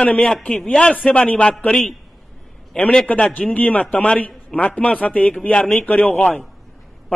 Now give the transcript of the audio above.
અને મેં આખી વિહાર સેવાની વાત કરી. એમણે કદાચ જિંદગીમાં તમારી મહાત્મા સાથે એક વિહાર નહીં કર્યો હોય.